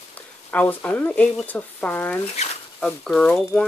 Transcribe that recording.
I was only able to find a girl one.